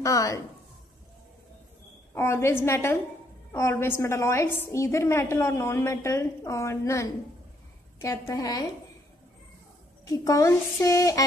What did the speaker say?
Are always metal, always metalloids, either metal or non metal or none. कहता है कि कौन से।